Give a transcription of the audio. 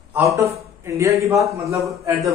Out of India की बात, मतलब एट the